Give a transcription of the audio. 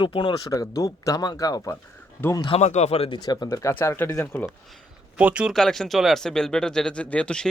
1500 টাকা। ধুম ধামাকা অফার, ধুম ধামাকা অফারে দিচ্ছি আপনাদের কাছে। আরেকটা ডিজাইন খোলো, প্রচুর কালেকশন চলে আসছে বেলভেটের, যেটা যেহেতু।